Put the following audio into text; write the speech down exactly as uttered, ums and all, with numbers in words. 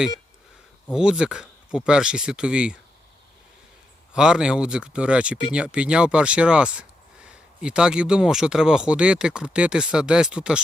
Гудзик по Першій світовій. Гарний гудзик, до речі, підняв, підняв перший раз. І так і думав, що треба ходити, крутитися десь тут.